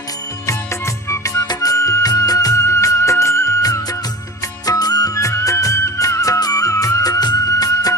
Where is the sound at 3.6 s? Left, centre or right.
Left.